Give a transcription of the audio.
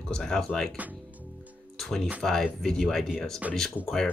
Because I have like 25 video ideas, but it just require